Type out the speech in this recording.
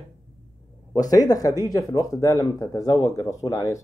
والسيدة خديجة في الوقت ده لم تتزوج الرسول عليه.